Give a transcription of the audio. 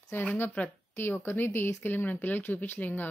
So ఈ విధంగా ప్రతి ఒక్కరిని తీసుకెళ్ళి మన పిల్లలు చూపించలేం.